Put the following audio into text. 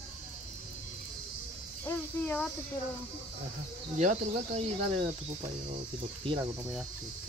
Eso sí, llévate, pero... Ajá. Llévate el vuelto ahí y dale a tu papá. Yo, si lo tira o no me da.